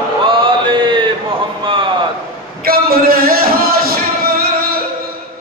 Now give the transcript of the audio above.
व आले मुहम्मद। कमरे हाशिम।